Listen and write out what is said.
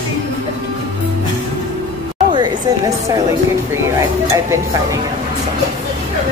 Flour isn't necessarily good for you. I've been finding out. So.